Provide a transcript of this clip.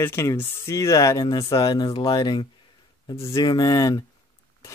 Guys can't even see that in this lighting. Let's zoom in.